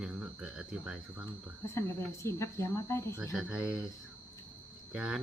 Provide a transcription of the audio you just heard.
หยังเนาะก็อธิบายสู่ฟังตัว ว่าซั่นก็ไปเอาซี้นกับเขียงมาไปได้ ภาษาไทยจาน